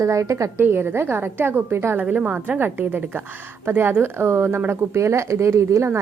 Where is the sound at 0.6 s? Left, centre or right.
Right.